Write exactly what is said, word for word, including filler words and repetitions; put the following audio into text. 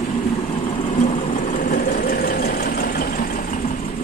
(no speech)